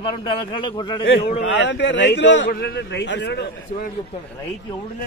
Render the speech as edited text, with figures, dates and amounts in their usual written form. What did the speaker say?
రైతు ఎవడు లేడు. రైతు ఎవడు.